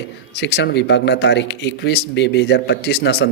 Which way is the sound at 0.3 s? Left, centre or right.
Left.